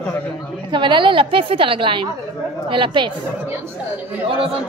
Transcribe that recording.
הכוונה ללפף את הרגליים. ללפף.